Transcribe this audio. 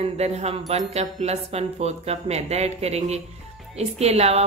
अंदर हम 1 cup plus 1/4 cup मैदा add करेंगे। इसके अलावा।